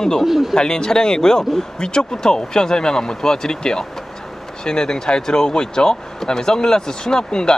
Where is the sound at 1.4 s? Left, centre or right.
Centre.